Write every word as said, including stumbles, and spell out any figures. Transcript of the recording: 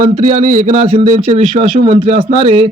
मंत्री आणि एकनाथ शिंदेचे विश्वासू मंत्री असणारे.